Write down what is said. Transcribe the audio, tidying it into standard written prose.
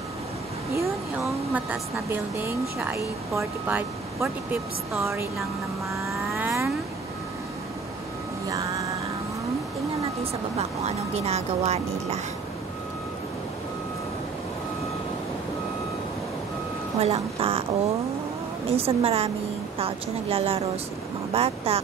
Yun yung mataas na building. Siya ay 45th story lang naman. Yan. Tingnan natin sa baba kung anong ginagawa nila. Walang tao. Minsan maraming tao dyan, naglalaro sila mga bata.